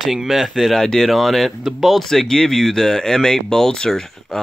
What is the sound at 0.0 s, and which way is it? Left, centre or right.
Speech, centre.